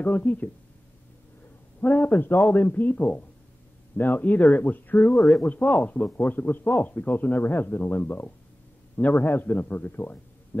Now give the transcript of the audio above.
Going to teach it. What happens to all them people? Now, either it was true or it was false. Well, of course it was false, because there never has been a limbo. Never has been a purgatory.